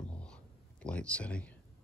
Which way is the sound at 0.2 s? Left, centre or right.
Centre.